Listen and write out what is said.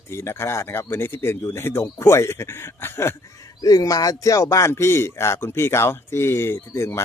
ถีนคราชนะครับ วันนี้ทิดอึ่งอยู่ในดงกล้วย อึ่งมาเที่ยวบ้านพี่คุณพี่เขาที่ทิดอึ่งมา